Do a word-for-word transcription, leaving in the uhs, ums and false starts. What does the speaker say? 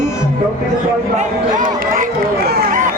తొమ్మిది పాయింట్.